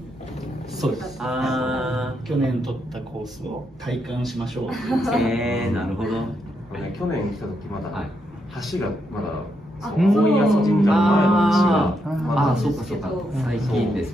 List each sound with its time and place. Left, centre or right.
0.7 s speech: centre
9.9 s speech: centre